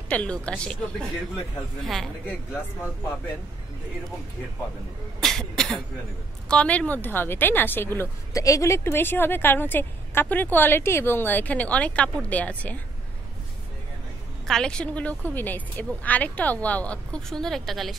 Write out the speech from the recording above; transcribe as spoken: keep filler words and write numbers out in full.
একটা লুক আসে। আপনি ঘেরগুলো খেয়াল করে হ্যাঁ। অনেকে গ্লাস মাল পাবেন কিন্তু এরকম ঘের পাবেন না, খেয়াল করে নেবেন। কমের মধ্যে হবে তাই না সেগুলো? তো এগুলো একটু বেশি হবে কারণ হচ্ছে কাপড়ের কোয়ালিটি এবং এখানে অনেক কাপড় দেয়া আছে। কালেকশনগুলো খুবই নাইস। এবং আরেকটা ওয়াও, খুব সুন্দর একটা কালেকশন।